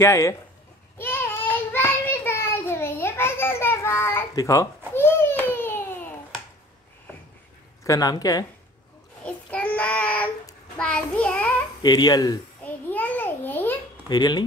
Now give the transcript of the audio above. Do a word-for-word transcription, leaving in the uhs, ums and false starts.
क्या है ये? ये एक बार भी डाल जो मुझे पसंद है बहुत। दिखाओ। इसका नाम क्या है? इसका नाम बारबी है। एरियल। एरियल है यही है। एरियल नहीं।